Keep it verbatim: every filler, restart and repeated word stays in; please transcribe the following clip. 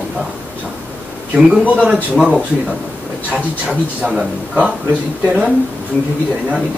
자, 경금보다는 정화가 우선이단 말이에요. 자기, 자기 지장간이니까. 그래서 이때는 무슨 격이 되느냐?